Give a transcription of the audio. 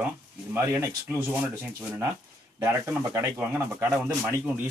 இது மாதிரியான எக்ஸ்க்ளூசிவான டிசைன்ஸ் வேணும்னா டேரெக்டாக நம்ம கடைக்கு வாங்க. நம்ம கடை வந்து மணிக்கூண்டு.